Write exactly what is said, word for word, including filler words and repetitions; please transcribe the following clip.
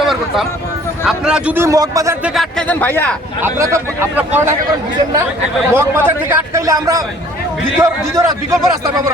ব্যবহার করতাম। আপনারা যদি মগবাজার থেকে আটকাই দেন ভাইয়া, আপনারা তো আপনারা পড়ালেখা করেন, বুঝেন না? মগবাজার থেকে আটকাইলে আমরা দ্বিতীয় দ্বিতীয় বিকল্প রাস্তা ব্যবহার।